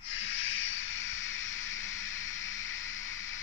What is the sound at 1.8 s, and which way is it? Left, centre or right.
Hiss, centre.